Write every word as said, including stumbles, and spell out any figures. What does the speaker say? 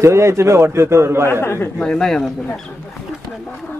तो यायचं बी वाटतं तर बाहेर. नाही नाही येणार.